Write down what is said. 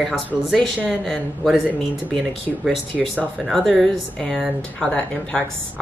Hospitalization and what does it mean to be an acute risk to yourself and others, and how that impacts